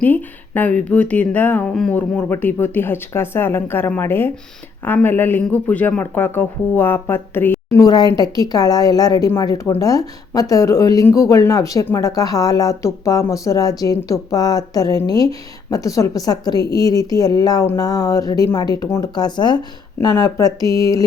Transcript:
ನಾವು ವಿಭೂತಿಯಿಂದ ಮೂರು ಮೂರು ಬಟ್ಟಿ ವಿಭೂತಿ ಹಚ್ಕಾಸ ಅಲಂಕಾರ ಮಾಡಿ, ಆಮೇಲೆ ಲಿಂಗು ಪೂಜೆ ಮಾಡ್ಕೊಳಕ್ಕೆ ಹೂವು, ಪತ್ರಿ, 108 ಅಕ್ಕಿ ಕಾಳು ಎಲ್ಲ ರೆಡಿ ಮಾಡಿ ಇಟ್ಕೊಂಡು, ಮತ್ತು ಲಿಂಗುಗಳನ್ನ ಅಭಿಷೇಕ ಮಾಡೋಕೆ ಹಾಲು, ತುಪ್ಪ, ಮೊಸರು, ಜೇನುತುಪ್ಪ, ಅತ್ತರೆಣ್ಣೆ ಮತ್ತು ಸ್ವಲ್ಪ ಸಕ್ಕರೆ, ಈ ರೀತಿ ಎಲ್ಲ ಅವನ್ನ ರೆಡಿ ಮಾಡಿ ಇಟ್ಕೊಂಡು ಕಾಸ ನಾನು ಪ್ರತಿ.